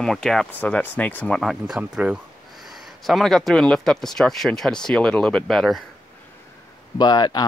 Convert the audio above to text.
More gaps so that snakes and whatnot can come through. So I'm going to go through and lift up the structure and try to seal it a little bit better. But